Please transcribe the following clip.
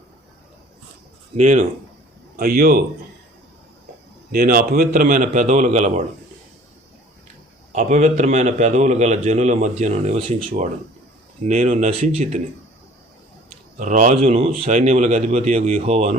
నేను అయ్యో, నేను అపవిత్రమైన పెదవులు గలవాడు, అపవిత్రమైన పెదవులు గల జనుల మధ్యను నివసించువాడు. నేను నశించి తిని. రాజును సైన్యములకు అధిపతి యెహోవాను.